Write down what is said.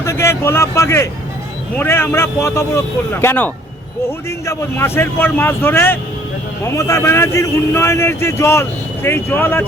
থেকে গোলাপবাগে মোড়ে আমরা পথ অবরোধ করলাম। কেন? বহুদিন যাবৎ মাসের পর মাস ধরে মমতা ব্যানার্জির উন্নয়নের যে জল, সেই জল।